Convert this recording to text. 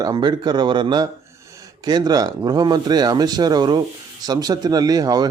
ಅಂಬೇಡ್ಕರ್ ಅವರನ್ನು ಕೇಂದ್ರ ಗೃಹ ಮಂತ್ರಿ ಅಮಿತ್ ಶಾ ಅವರು ಸಂಸತ್ತಿನಲ್ಲಿ.